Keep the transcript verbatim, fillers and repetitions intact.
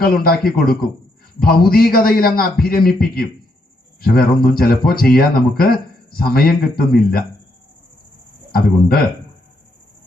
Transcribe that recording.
ഉണ്ടാക്കി കൊടുക്കും, ഭൗതികതയിൽ അങ്ങ് അഭിരമിപ്പിക്കും. പക്ഷെ വേറൊന്നും ചിലപ്പോൾ ചെയ്യാൻ നമുക്ക് സമയം കിട്ടുന്നില്ല. അതുകൊണ്ട്.